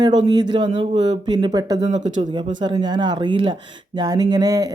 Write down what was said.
നീ ഇതിൽ വന്ന് പിന്നെ പെട്ടതെന്നൊക്കെ ചോദിക്കും. അപ്പോൾ സാറേ ഞാൻ അറിയില്ല, ഞാനിങ്ങനെ.